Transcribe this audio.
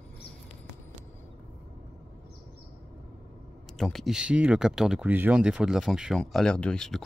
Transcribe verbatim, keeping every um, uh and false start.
Donc ici, le capteur de collision, défaut de la fonction alerte de risque de